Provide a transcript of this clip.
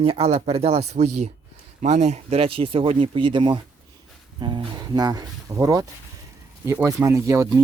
Мені Алла передала свої. У мене, до речі, сьогодні поїдемо на город. І ось в мене є одні.